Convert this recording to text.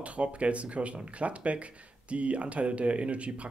Bottrop, Gelsenkirchen und Gladbeck. Die Anteile der Energy